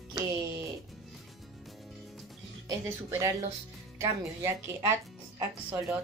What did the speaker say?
Que es de superar los cambios, ya que Axolotl.